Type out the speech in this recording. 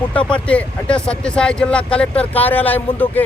పుట్టపర్తి అంటే సత్యసాయి జిల్లా కలెక్టర్ కార్యాలయం ముందుకి.